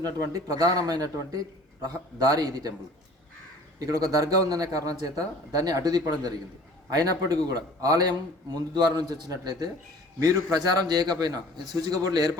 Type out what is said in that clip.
ఉన్నటువంటి ప్రధానమైనటువంటి దారి ఇది టెంపుల్. ఇక్కడ ఒక దర్గా ఉందనే కారణం చేత దాన్ని అటు తిప్పడం జరిగింది. అయినప్పటికీ కూడా ఆలయం ముందు ద్వారం నుంచి వచ్చినట్లయితే మీరు ప్రచారం చేయకపోయినా సూచిక బోర్డులు ఏర్పాటు.